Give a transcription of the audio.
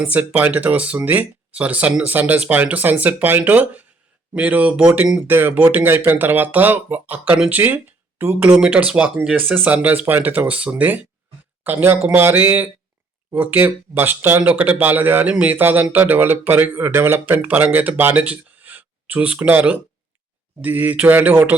Sunset point అయితే వస్తుంది. Sorry, sunrise point, sunset point. మీరు బోటింగ్ అయిపోయిన తర్వాత అక్కడ నుంచి 2 కిలోమీటర్స్ వాకింగ్ చేస్తే sun rise point అయితే వస్తుంది. కన్యాకుమారి okay, bus stand ఒకటే బాగాలేదు కానీ మిగతాదంతా డెవలప్మెంట్ పరంగా అయితే బాగానే చూసుకున్నారు. చూడండి, హోటల్.